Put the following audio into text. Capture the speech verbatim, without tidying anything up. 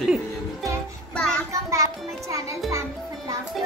Welcome back to my channel Family Fun Laughter.